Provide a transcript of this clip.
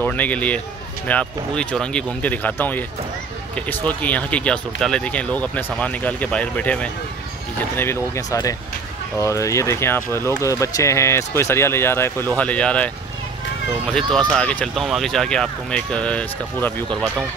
तोड़ने के लिए। मैं आपको पूरी चौरंगी घूम के दिखाता हूँ ये कि इस वक्त यहाँ की क्या सूरत हाल है। देखें लोग अपने सामान निकाल के बाहर बैठे हुए हैं, ये जितने भी लोग हैं सारे। और ये देखें आप, लोग बच्चे हैं, कोई सरिया ले जा रहा है, कोई लोहा ले जा रहा है। तो मज़ीद थोड़ा सा आगे चलता हूँ, आगे जाके आपको मैं एक इसका पूरा व्यू करवाता हूँ।